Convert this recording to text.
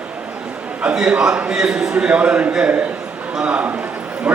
అతి ఆత్మీయ శిష్యుడు ఎవరనంటే మన.